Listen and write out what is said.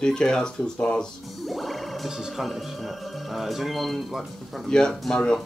DK has 2 stars. This is cuntish, isn't it? Is anyone like in front of me? Yeah, Mario.